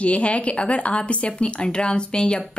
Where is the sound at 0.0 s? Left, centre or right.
Left.